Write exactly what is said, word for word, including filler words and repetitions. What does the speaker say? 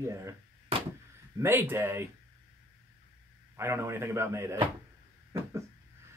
Air. Mayday. I don't know anything about Mayday.